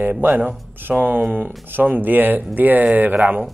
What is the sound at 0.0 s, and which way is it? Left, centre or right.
Speech, right.